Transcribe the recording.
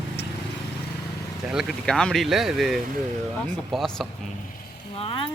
செல்லக்குட்டி காமெடி இல்லை, இது வந்து அன்பு பாசம். வாங்க.